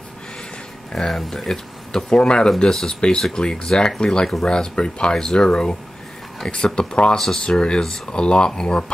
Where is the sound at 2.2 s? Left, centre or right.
Left.